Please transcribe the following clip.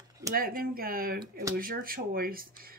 Let them go. It was your choice.